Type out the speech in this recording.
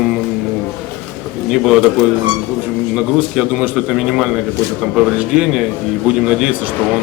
Ну, не было такой, в общем, нагрузки. Я думаю, что это минимальное какое-то там повреждение. И будем надеяться, что он